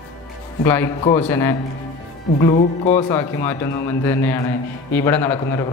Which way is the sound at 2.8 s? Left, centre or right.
Left.